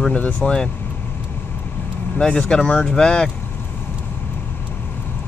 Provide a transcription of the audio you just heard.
Into this lane. Now you just gotta merge back.